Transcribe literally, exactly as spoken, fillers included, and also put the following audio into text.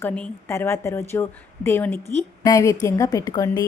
కొని తర్వాత రోజు దేవునికి నైవేద్యంగా పెట్టుకోండి.